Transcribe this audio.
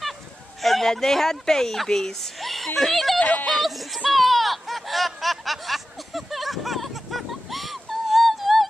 And then they had babies. May the world stop!